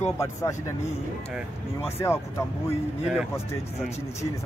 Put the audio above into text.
But saa shida ni hii, ni wasee hawakutambui, ni ile kwa stage za chini chini.